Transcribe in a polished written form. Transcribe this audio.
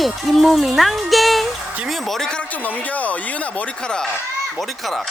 잇몸이 만개. 김이은 머리카락 좀 넘겨. 이은아 머리카락. 머리카락.